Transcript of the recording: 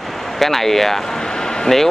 Cái này nếu.